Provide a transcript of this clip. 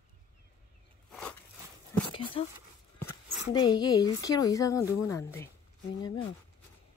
이렇게 해서. 근데 이게 1kg 이상은 넣으면 안 돼. 왜냐면